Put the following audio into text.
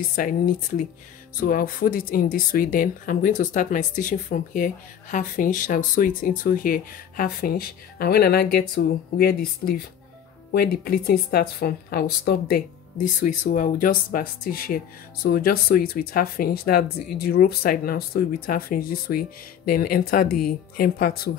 This side neatly. So I'll fold it in this way. Then I'm going to start my stitching from here, half inch. I'll sew it into here, half inch. And when I get to where the sleeve, where the pleating starts from, I will stop there this way. So I will just backstitch here. So just sew it with half inch. That's the rope side now. Sew it with half inch this way. Then enter the hem part to.